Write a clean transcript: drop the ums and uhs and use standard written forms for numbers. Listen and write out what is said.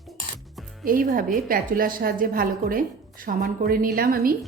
এইভাবে প্যাচুলার সাহায্যে ভালো করে সমান করে নিলাম আমি।